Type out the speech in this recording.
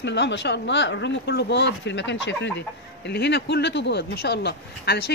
بسم الله ما شاء الله، الرومي كله باض في المكان شايفينه ده، اللي هنا كله باض ما شاء الله. علشان.